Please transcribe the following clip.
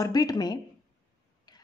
Orbit में।